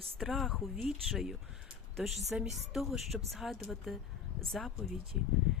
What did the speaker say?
Страху, відчаю. Тож замість того, щоб згадувати заповіді,